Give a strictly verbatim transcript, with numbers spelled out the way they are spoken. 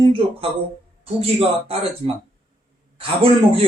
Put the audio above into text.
충족하고 부귀가 따르지만 갑을목이.